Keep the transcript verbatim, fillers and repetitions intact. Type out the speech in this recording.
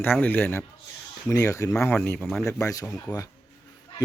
ทางเรื่อยๆนะครับ มื้อนี้ก็ขึ้นมาฮอดนี่ประมาณจักบ่ายสองกว่า